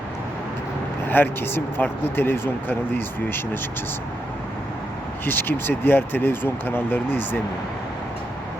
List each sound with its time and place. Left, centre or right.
1.0 s speech: left
5.2 s speech: left